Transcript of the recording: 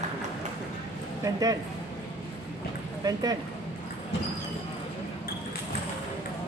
10-10. 10-10.